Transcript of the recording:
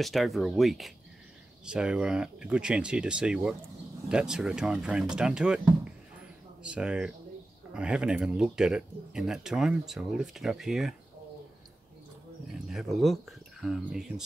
Just over a week. So a good chance here to see what that sort of time frame's done to it. So I haven't even looked at it in that time, so I'll lift it up here and have a look. You can